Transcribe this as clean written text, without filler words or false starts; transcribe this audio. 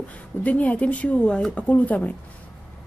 والدنيا هتمشي وهيبقى كله تمام.